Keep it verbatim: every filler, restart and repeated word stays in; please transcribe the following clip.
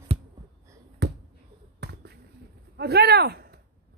Adrena!